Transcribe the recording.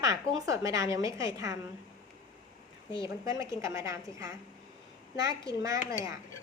ป่ากุ้งสดมาดามยังไม่เคยทำ นี่เพื่อนๆมากินกับมาดามสิคะ น่ากินมากเลยอ่ะ